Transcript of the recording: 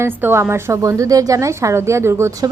তো আমার সব বন্ধুদের জানাই শারদীয়া দুর্গোৎসব।